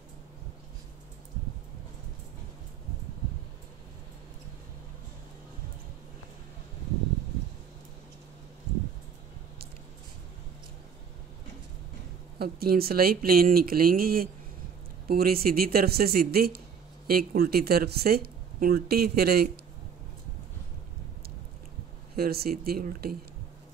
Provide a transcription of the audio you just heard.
अब 3 सिलाई प्लेन निकलेंगी, ये पूरी सीधी तरफ से सीधी, एक उल्टी तरफ से उल्टी, फिर सीधी उल्टी।